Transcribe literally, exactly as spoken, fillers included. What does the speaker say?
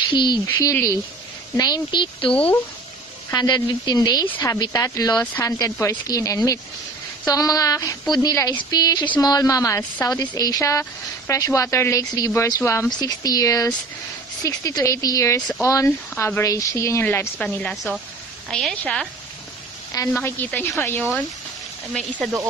Chili, ninety to one hundred fifteen days, habitat loss, hunted for skin and meat. So, ang mga food nila is fish, small mammals, Southeast Asia, freshwater lakes, rivers, swamp, sixty years, sixty to eighty years on average. Yun yung lifespan nila. So, ayan siya. And makikita nyo ayun, may isa doon.